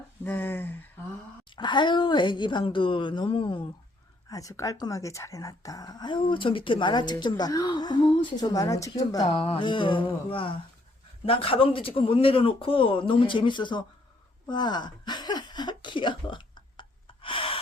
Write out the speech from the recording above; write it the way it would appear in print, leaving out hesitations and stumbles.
네. 아, 아유, 애기 방도 너무 아주 깔끔하게 잘 해놨다. 아유, 저 밑에 만화책 좀 봐. 어머 세상에. 저 만화책 좀 봐. 귀엽다. 네. 이거. 와. 난 가방도 지금 못 내려놓고 너무 재밌어서. 와. 귀여워.